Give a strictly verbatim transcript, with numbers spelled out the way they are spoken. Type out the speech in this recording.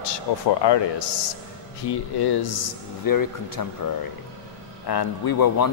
Or for artists, he is very contemporary. And we were wondering.